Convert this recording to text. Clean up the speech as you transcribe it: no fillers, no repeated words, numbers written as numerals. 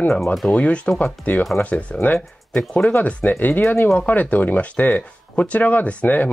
のはどういう人かっていう話ですよね。で、これがですね、エリアに分かれておりまして、こちらがですね、